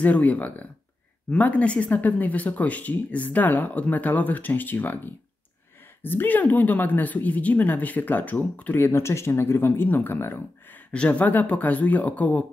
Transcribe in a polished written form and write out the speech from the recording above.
Zeruję wagę. Magnes jest na pewnej wysokości, z dala od metalowych części wagi. Zbliżam dłoń do magnesu i widzimy na wyświetlaczu, który jednocześnie nagrywam inną kamerą, że waga pokazuje około